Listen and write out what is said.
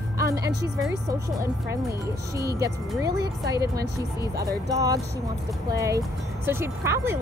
And she's very social and friendly. She gets really excited when she sees other dogs. She wants to play. So she'd probably